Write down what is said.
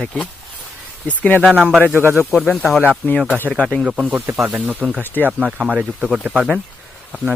থাকি। স্ক্রিনে দেওয়া নাম্বারে যোগাযোগ করবেন, তাহলে আপনিও ঘাসের কাটিং রোপণ করতে পারবেন, নতুন ঘাসটি আপনার খামারে যুক্ত করতে পারবেন। আপনার।